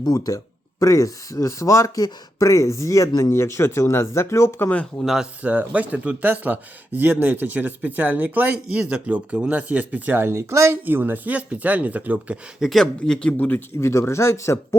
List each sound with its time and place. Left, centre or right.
0.0 s speech: left
4.6 s speech: left
5.0 s speech: centre
5.4 s speech: right
10.7 s speech: right
12.5 s speech: centre
12.8 s speech: centre
13.3 s speech: left
13.8 s speech: left